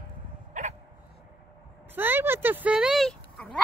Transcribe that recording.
Play with the Finny.